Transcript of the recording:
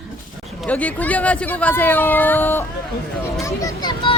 여기 구경하시고 가세요.